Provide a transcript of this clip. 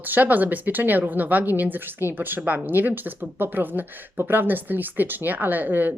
Potrzeba zabezpieczenia równowagi między wszystkimi potrzebami. Nie wiem, czy to jest poprawne stylistycznie, ale